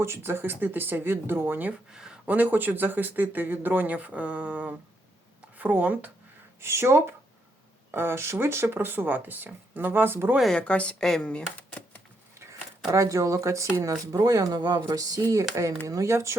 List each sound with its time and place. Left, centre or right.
0.0 s speech: right
1.9 s speech: centre
2.2 s speech: right
6.6 s speech: right
10.6 s a woman's voice: left
11.0 s speech: centre
11.3 s speech: left
12.9 s speech: right